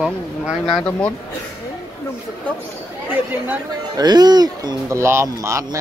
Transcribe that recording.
បងឯងឡើងទៅមុន ភ្នំសន្ទុកទៀតជាងហ្នឹង។ អេច្រឡំអត់។